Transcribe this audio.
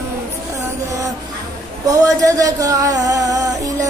فأغنى ووجدك عائلا.